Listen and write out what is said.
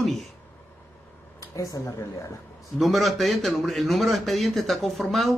Esa es la realidad de las cosas. Número de expediente, el número de expediente está conformado.